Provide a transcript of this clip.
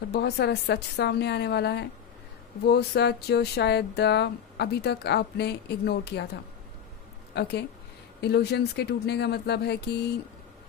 पर बहुत सारा सच सामने आने वाला है, वो सच जो शायद अभी तक आपने इग्नोर किया था। ओके, इल्यूजन्स के टूटने का मतलब है कि